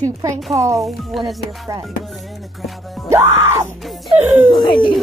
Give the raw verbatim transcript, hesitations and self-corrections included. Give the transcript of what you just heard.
To prank call one of your friends.